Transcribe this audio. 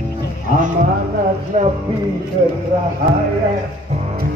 Amanat pikeun rahayat.